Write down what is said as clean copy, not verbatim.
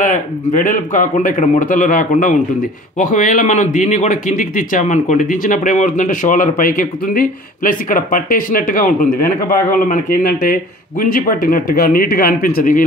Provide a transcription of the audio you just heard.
వెడల్పు కాకుండా ఇక్కడ ముడతలు రాకుండా ఉంటుంది. ఒకవేళ మనం దీన్ని కూడా కిందికి తెచ్చామనుకోండి, దించినప్పుడు ఏమవుతుందంటే షోల్డర్ పైకి ఎక్కుతుంది, ప్లస్ ఇక్కడ పట్టేసినట్టుగా ఉంటుంది. వెనక భాగంలో మనకి ఏంటంటే గుంజి పట్టినట్టుగా నీట్గా అనిపించదు.